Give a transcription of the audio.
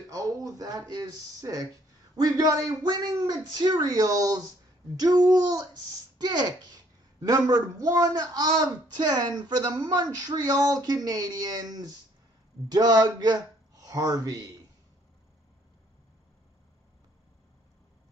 Oh, that is sick. We've got a Winning Materials dual stick, numbered 1 of 10 for the Montreal Canadiens, Doug Harvey.